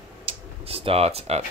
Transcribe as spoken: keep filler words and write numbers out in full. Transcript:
It starts at